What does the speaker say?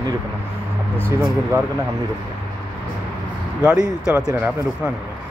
नहीं रुकना, अपने सीटों को इंतजार करना है, हम नहीं रुकते। गाड़ी चलाते रहना, आपने रुकना नहीं है।